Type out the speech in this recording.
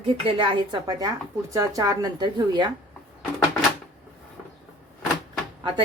घेतलेल्या आहेत चपात्या, पुढचा 4 नंतर घेऊया. आता.